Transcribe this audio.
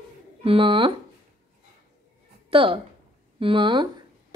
म त, म।